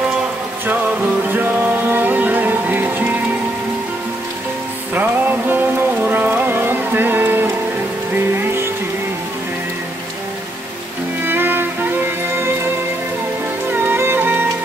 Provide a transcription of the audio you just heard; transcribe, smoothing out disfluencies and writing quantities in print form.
চলো জলে ভিজি শ্রাবণ রাতে বৃষ্টিতে।